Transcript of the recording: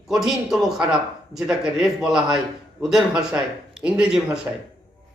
কঠিনতম খারাপ, যেটাকে রেপ বলা হয় ওদের ভাষায়, ইংরেজি ভাষায়।